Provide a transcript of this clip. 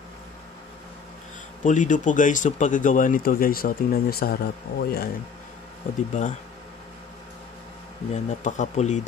Pulido po guys yung paggagawa nito guys. O, tingnan nyo sa harap. O, yan. O, diba? Yan, napakapulido.